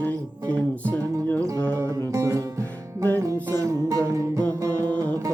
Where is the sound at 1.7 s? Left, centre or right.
Right.